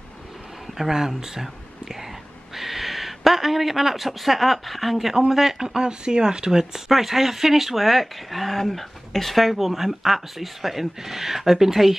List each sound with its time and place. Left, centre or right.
0.7 s speech: centre
2.5 s a sound: centre
4.0 s speech: centre
5.6 s speech: right
6.9 s speech: centre